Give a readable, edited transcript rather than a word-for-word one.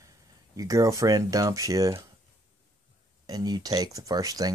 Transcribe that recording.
Your girlfriend dumps you, and you take the first thing.